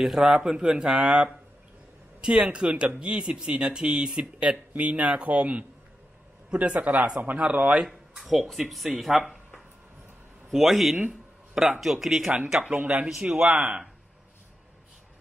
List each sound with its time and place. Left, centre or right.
0.0 s speech: centre
0.3 s speech: centre
7.8 s speech: centre
10.5 s speech: centre
11.1 s a sound: centre
11.8 s speech: centre
12.7 s speech: right
13.5 s speech: right